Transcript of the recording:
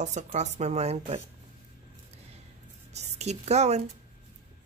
Also crossed my mind, but just keep going.